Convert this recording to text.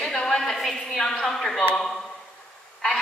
You're the one that makes me uncomfortable. I